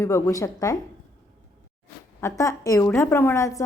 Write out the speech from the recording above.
बघू शकताय. आता एवढ्या प्रमाणाचा.